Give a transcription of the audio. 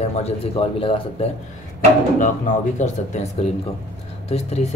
Emergency call भी लगा सकते हैं, लॉक now भी कर सकते हैं स्क्रीन को। तो इस तरीके से।